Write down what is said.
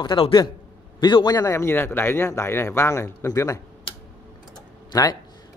Đầu tiên. Ví dụ nhá, này em nhìn này, đẩy nhá, đẩy này, vang này, nâng tiếng này. Đấy.